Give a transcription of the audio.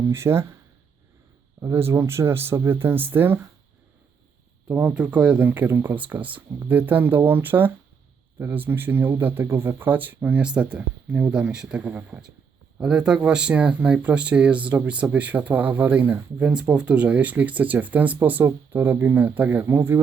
Mi się, ale złączyłem sobie ten z tym, to mam tylko jeden kierunkowskaz. Gdy ten dołączę, teraz mi się nie uda tego wepchać, no niestety, nie uda mi się tego wepchać. Ale tak właśnie najprościej jest zrobić sobie światła awaryjne. Więc powtórzę, jeśli chcecie w ten sposób, to robimy tak jak mówiłem.